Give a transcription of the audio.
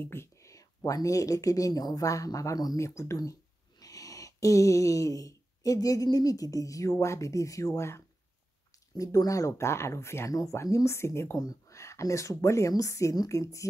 Egbe kpoa ne leke be nyawo va ma va nɔ mɛ kudo mi. Edziedzi ne mi dzi ɖeviwoa, bebeviwoa, mi dona alɔga alɔvea nɔ vɔa mi mu se ne gɔme o. Ame sugbɔ le mu se nu ke ŋuti.